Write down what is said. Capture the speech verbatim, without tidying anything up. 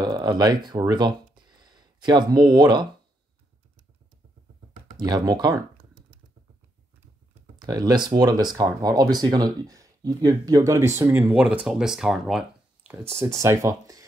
A lake or river. If you have more water, you have more current. Okay, less water, less current, right? Obviously, you're gonna you're, you're gonna be swimming in water that's got less current, right? It's, it's safer.